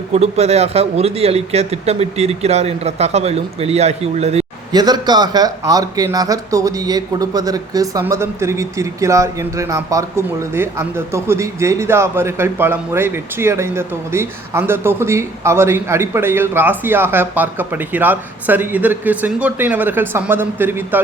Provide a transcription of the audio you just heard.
கொடுப்பதாக உறுதியளிக்க திட்டமிட்டிருக்கிறார் என்ற தகவலும் வெளியாகியுள்ளது. எதற்காக ஆர்கே நகர் தொகுதியை கொடுப்பதற்கு சம்மதம் தெரிவித்திருக்கிறார் என்று நாம் பார்க்கும் பொழுது, அந்த தொகுதி ஜெயலலிதா அவர்கள் பல முறை வெற்றியடைந்த தொகுதி. அந்த தொகுதி அவரின் அடிப்படையில் ராசியாக பார்க்கப்படுகிறார். சரி, இதற்கு செங்கோட்டையன் அவர்கள் சம்மதம் தெரிவித்தால்.